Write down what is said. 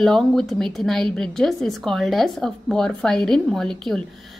Along with methanol bridges is called as a porphyrin molecule.